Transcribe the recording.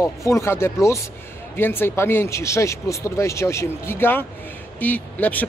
Full HD+, więcej pamięci 6 plus 128 giga i lepszy